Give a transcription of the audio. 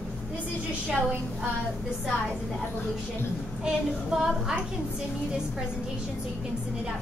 This is just showing the size and the evolution. And Bob, I can send you this presentation so you can send it out.